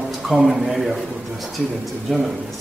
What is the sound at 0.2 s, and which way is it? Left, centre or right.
A man's voice, centre.